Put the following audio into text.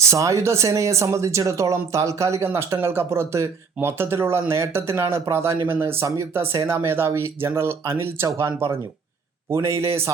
സായുധ സേനയെ സംബന്ധിച്ചിടത്തോളം താൽക്കാലിക നഷ്ടങ്ങൾക്കപ്പുറത്ത് മൊത്തത്തിലുള്ള നേട്ടത്തിനാണ് പ്രാധാന്യമെന്ന് സംയുക്ത സേനാ മേധാവി ജനറൽ അനിൽ ചൗഹാൻ പറഞ്ഞു. പൂനെയിലെ.